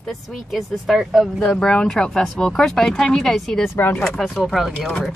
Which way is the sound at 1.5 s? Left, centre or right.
Centre.